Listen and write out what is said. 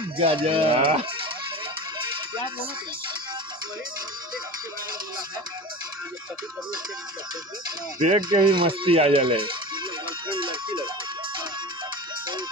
गजब। देख के भी मस्ती आ जाले।